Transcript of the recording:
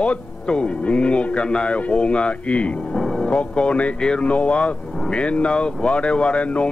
おっと、動かない方がいい。ここにいるのはみんな我々の。